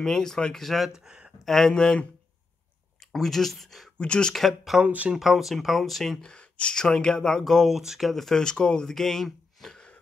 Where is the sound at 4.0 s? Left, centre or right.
Centre.